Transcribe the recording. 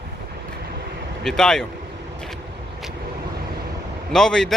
Вітаю! Новий день.